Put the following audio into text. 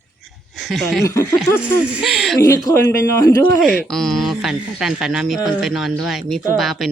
ฝัน มีคนไปนอนด้วย อ๋อ ฝัน ป้าสั้นฝันว่ามีคนไปนอนด้วย มีผู้บ่าวไป